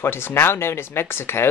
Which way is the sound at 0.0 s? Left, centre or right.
Left.